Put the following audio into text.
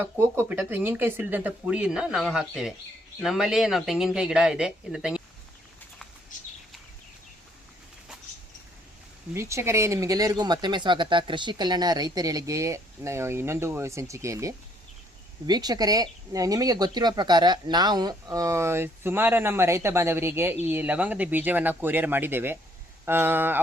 Cocoa feet, ತೆಂಗಿನಕಾಯಿ ಸುಲಿದಂಥ ಪುಡಿಯನ್ನು ನಾವು ಹಾಕ್ತೇವೆ. ನಮ್ಮಲ್ಲಿ ನಾವು ತೆಂಗಿನಕಾಯಿ ಗಿಡ ಇದೆ. ಇನ್ನು ವೀಕ್ಷಕರೇ, ನಿಮಗೆಲ್ಲರಿಗೂ ಮತ್ತೊಮ್ಮೆ ಸ್ವಾಗತ ಕೃಷಿ ಕಲ್ಯಾಣ ರೈತರಿಗೆ ಇನ್ನೊಂದು ಸಂಚಿಕೆಯಲ್ಲಿ. ವೀಕ್ಷಕರೇ, ನಿಮಗೆ ಗೊತ್ತಿರುವ ಪ್ರಕಾರ ನಾವು ಸುಮಾರು ನಮ್ಮ ರೈತ ಬಾಂಧವರಿಗೆ ಈ ಲವಂಗದ ಬೀಜವನ್ನು ಕೊರಿಯರ್ ಮಾಡಿದ್ದೇವೆ.